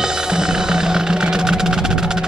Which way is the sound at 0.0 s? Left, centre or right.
Centre.